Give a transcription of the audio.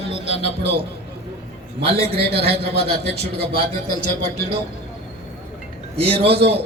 అన్నప్పుడు మళ్ళీ గ్రేటర్ హైదరాబాద్ అధ్యక్షుడిగా బాధ్యతలు చేపట్టిండు. ఈరోజు.